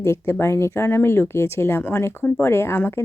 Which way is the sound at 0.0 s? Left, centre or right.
Left.